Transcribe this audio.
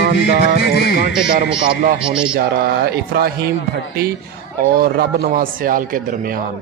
शानदार और कांटेदार मुकाबला होने जा रहा है इब्राहिम भट्टी और रब नवाज सियाल के दरमियान।